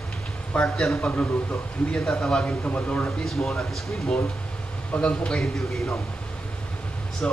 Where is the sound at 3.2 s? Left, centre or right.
Centre.